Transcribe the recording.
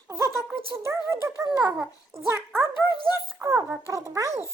За таку чудову допомогу я обов'язково придбаю.